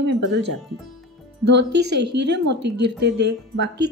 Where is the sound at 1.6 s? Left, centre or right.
Right.